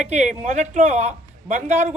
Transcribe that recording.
మొదట్లో బంగారు.